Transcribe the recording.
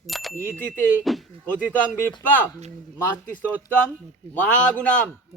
ইতিতে কথিতং BIPPA মাতৃস্তোত্রং মহাগুণাম।